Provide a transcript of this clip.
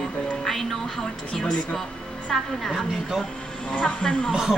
I know how it feels po. Sa akin na, Ay, dito. Nasaktan mo ako.